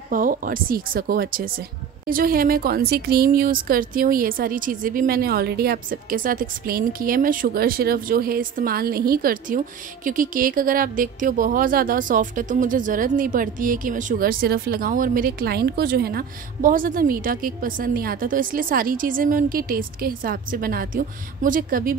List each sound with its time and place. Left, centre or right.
0.1 s speech: right